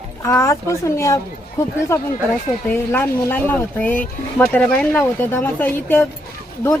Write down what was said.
आजपासून या खूप दिवसापासून त्रास होतोय, लहान मुलांना होतोय, म्हाताऱ्या बाईंना होतोय दमाचा. इथे दोन.